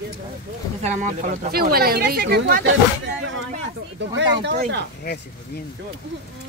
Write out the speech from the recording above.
Esa la vamos para el otro. Sí, huele rico. Don Pedro, otra. Ese, bien.